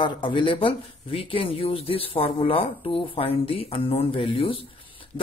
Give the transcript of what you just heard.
Are available, we can use this formula to find the unknown values.